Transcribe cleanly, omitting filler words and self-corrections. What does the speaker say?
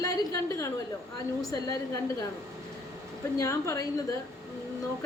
എല്ലാവരും കണ്ടു കാണുമല്ലോ, ആ ന്യൂസ് എല്ലാവരും കണ്ടു കാണും. അപ്പം ഞാൻ പറയുന്നത് നോക്ക.